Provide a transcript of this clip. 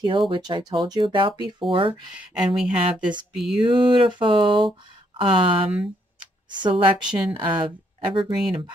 Teal, which I told you about before. And we have this beautiful selection of evergreen and